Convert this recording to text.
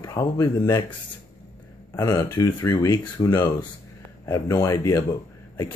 Probably the next, I don't know, 2 to 3 weeks. Who knows? I have no idea, but I